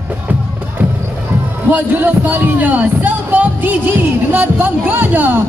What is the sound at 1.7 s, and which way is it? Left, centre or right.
Speech, right.